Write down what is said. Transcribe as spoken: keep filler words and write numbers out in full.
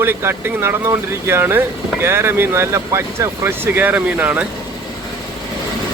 Cutting നടന്നുകൊണ്ടിരിക്കുകയാണ്. കേരമീൻ, നല്ല പച്ച ഫ്രഷ് കേരമീനാണ്.